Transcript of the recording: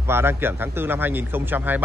Và đăng kiểm tháng 4 năm 2023.